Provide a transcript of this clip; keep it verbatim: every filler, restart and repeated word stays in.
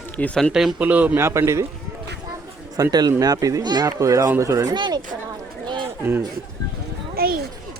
ఈ sun temple map అండి ఇది. Sun temple map ఇది. మ్యాప్ ఎలా ఉందో చూడండి. ఉమ్.